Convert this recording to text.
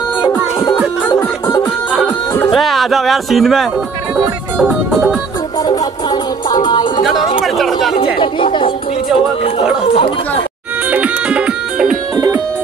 अरे आ जाओ यार सीन में।